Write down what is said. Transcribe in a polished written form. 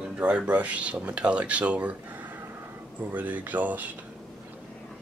And dry brush some metallic silver over the exhaust.